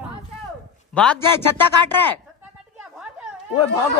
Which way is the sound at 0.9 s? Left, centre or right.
Centre.